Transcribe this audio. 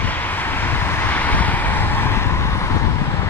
(no speech)